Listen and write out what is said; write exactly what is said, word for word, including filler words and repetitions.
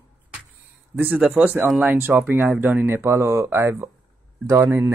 This is the first online shopping I have done in Nepal, or I have done in.